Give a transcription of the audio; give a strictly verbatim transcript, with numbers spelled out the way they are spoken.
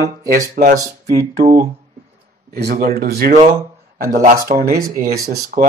S plus P two is equal to zero, and the last one is A S square.